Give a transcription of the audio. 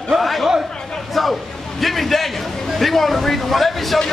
All right? So, give me Daniel. He wanted to read the one. Let me show you.